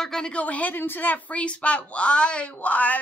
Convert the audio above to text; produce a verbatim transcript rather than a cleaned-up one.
Are gonna go head into that free spot. Why? Why?